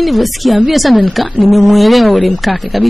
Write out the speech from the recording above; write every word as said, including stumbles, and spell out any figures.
Nilivyosikia vile sasa ndo nika nimemuelewa ule mkaka, ikabidi.